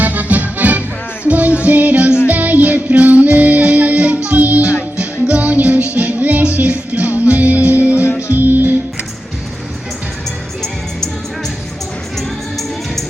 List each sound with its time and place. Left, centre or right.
0.0 s accordion: right
1.2 s music: right
10.6 s music: centre